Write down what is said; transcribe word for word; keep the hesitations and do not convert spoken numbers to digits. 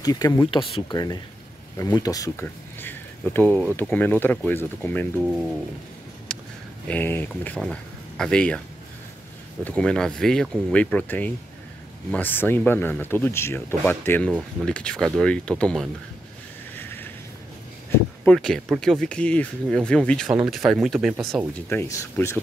Aqui porque é muito açúcar, né? É muito açúcar. Eu tô, eu tô comendo outra coisa. Eu tô comendo... É, como é que fala? Aveia. Eu tô comendo aveia com whey protein, maçã e banana todo dia. Eu tô batendo no liquidificador e tô tomando. Por quê? Porque eu vi que eu vi um vídeo falando que faz muito bem pra saúde. Então é isso. Por isso que eu